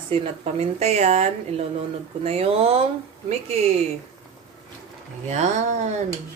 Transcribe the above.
Asin at paminta yan. Ilulunod ko na yung miki. Ayan.